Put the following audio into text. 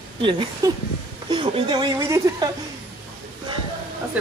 Yeah. We did. I said.